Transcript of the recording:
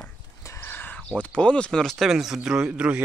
От, полонус росте він в другий.